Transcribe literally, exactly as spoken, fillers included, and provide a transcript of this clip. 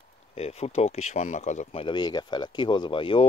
Futók is vannak, azok majd a vége fele kihozva. Jó.